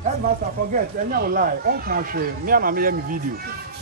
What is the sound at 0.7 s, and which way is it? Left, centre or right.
Speech, right.